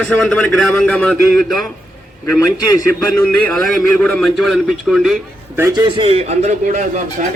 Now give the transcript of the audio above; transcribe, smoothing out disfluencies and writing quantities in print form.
ఆదర్శవంతమైన గ్రామంగా మనం తీర్చిదిద్దాం. ఇక్కడ మంచి సిబ్బంది ఉంది. అలాగే మీరు కూడా మంచి వాళ్ళు అనిపించుకోండి. దయచేసి అందరూ కూడా మాకు.